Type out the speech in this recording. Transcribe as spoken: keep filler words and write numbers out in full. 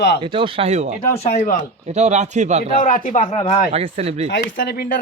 এটাও শাহিওয়াল। এটাও শাহিওয়াল। এটাও রাথি পাকড়া। এটাও রাতি পাকড়া ভাই। পাকিস্তানি ব্রিড। পাকিস্তানি প্রিন্টার।